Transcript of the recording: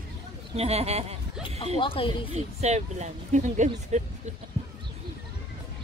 Ako kay receive. Serve lang. Hanggang serve lang.